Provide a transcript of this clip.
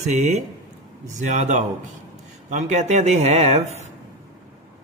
से ज़्यादा होगी। तो हम कहते हैं they have.